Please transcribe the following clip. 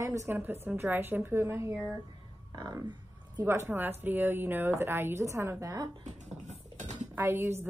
I'm just gonna put some dry shampoo in my hair. If you watched my last video, you know that I use a ton of that. I use